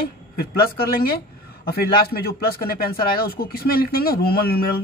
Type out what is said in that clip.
फिर प्लस कर लेंगे और फिर लास्ट में जो प्लस करने पे आंसर आएगा उसको किस में लिख देंगे, रोमन न्यूमेरल।